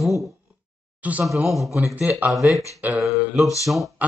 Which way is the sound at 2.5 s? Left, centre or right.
Left.